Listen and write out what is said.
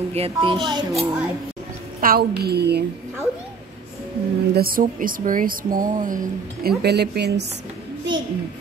Get tissue. Tauge. Howdy? The soup is very small. In Philippines, Big.